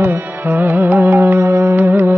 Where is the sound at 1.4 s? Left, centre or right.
Right.